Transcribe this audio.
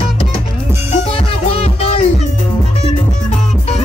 Kubana kwa Ngai.